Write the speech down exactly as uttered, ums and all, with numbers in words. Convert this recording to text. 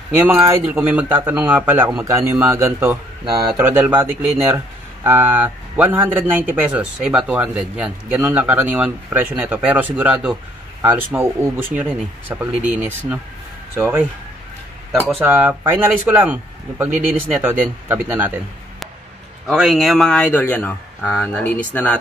Ngayon mga idol, kung may magtatanong nga pala kung magkano yung mga ganito na throttle body cleaner, uh, one hundred ninety pesos, sa iba two hundred yan. Ganun lang karaniwan presyo nito, pero sigurado halos mauubos nyo rin eh sa paglilinis, no? So okay. Tapos uh, finalize ko lang yung paglilinis nito, then kabit na natin. Okay, ngayon mga idol, yan oh. Uh, nalinis na natin.